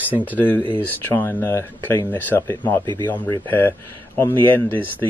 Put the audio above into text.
Next thing to do is try and clean this up. It might be beyond repair. On the end is the